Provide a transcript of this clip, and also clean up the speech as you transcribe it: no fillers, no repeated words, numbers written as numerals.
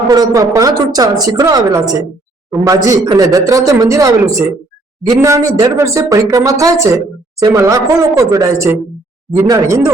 પર્વતમાં પાંચ ઊંચા શિખરો આવેલા છે. અંબાજી અને દત્તાત્રેય મંદિર આવેલું છે. ગિરનારની દર વર્ષે પરિક્રમા થાય છે, જેમાં લાખો લોકો જોડાય છે. ગિરનાર હિન્દુ.